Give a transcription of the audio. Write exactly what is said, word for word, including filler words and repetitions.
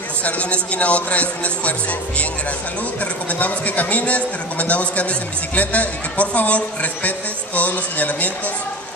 Cruzar de una esquina a otra es un esfuerzo bien grande. Salud, te recomendamos que camines, te recomendamos que andes en bicicleta y que por favor respetes todos los señalamientos.